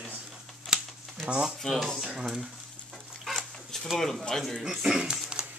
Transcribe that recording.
Huh? Phil. Fine. Just put them in a binder.